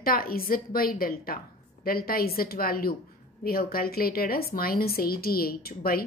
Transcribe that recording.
Delta Z by delta, delta Z value we have calculated as minus 88 by